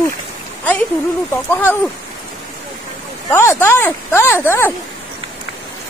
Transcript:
Ai, ib tug lug lug tom koj hab. Tod, tod, tod, tod.